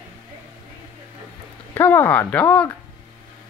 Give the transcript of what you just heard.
Come on, dog.